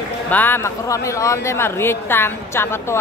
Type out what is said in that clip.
បាទមកគ្រាប់នេះល្អទេបាទរាជតាមចាប់អត់ទាន់។